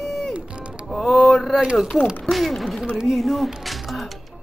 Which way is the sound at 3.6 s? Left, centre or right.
Centre.